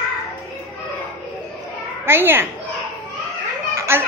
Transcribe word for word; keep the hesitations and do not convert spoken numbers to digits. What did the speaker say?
வைங்க. அது.